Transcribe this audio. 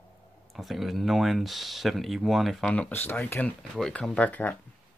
I think it was 971 if I'm not mistaken, is what it come back at.